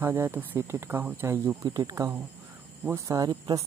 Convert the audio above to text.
जाए तो सीटेट का हो चाहे यूपी टेट का हो, वो सारे प्रश्न।